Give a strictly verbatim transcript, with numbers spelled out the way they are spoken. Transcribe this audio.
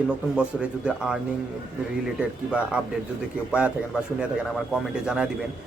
নতুন বছরে যদি আর্নিং রিলেটেড কিংবা আপডেট যদি কেউ পায়া থাকেন বা শুনে থাকেন, আমার কমেন্টে জানিয়ে দিবেন।